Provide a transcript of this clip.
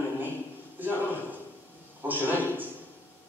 Me. Is that right? What's your name?